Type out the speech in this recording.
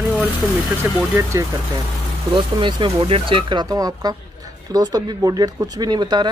और इसको मीटर से body weight check करते हैं। तो दोस्तों मैं इसमें body weight check कराता हूँ आपका। तो दोस्तों अभी बॉडी वेट कुछ भी नहीं बता रहा।